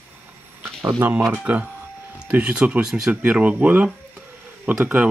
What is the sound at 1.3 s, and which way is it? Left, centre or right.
Speech, right.